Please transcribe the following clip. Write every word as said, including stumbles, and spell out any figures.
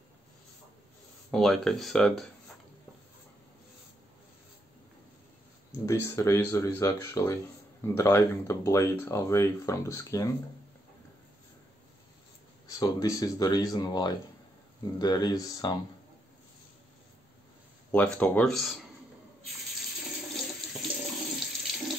Like I said, this razor is actually driving the blade away from the skin. So this is the reason why there is some leftovers.